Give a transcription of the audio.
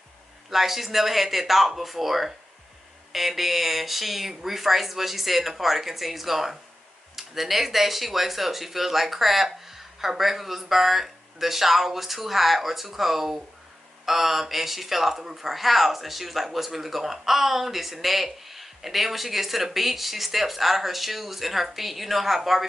Like, she's never had that thought before. And then she rephrases what she said and the party continues going. The next day she wakes up, she feels like crap. Her breakfast was burnt. The shower was too hot or too cold. And she fell off the roof of her house. And she was like, what's really going on? This and that. And then when she gets to the beach, she steps out of her shoes and her feet. You know how Barbie